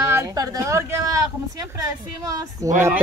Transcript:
El perdedor lleva, como siempre decimos, una